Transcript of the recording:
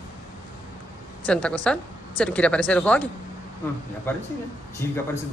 Você não tá gostando? Você não queria aparecer no vlog? Já apareci, né? Tive que aparecer.